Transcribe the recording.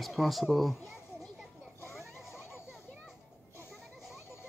As possible.